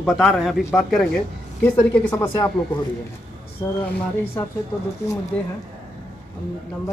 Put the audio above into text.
बता रहे हैं, अभी बात करेंगे किस तरीके की समस्या आप लोग को हो रही है। सर हमारे हिसाब से तो 2-3 मुद्दे हैं। नंबर।